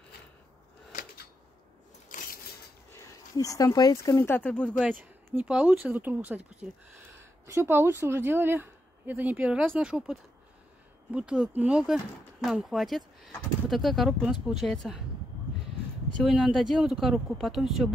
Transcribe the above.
Если там появится комментатор, будет говорить, не получится. Вот трубу, кстати, пустили. Все получится, уже делали. Это не первый раз наш опыт. Бутылок много, нам хватит. Вот такая коробка у нас получается. Сегодня надо доделать эту коробку, потом все.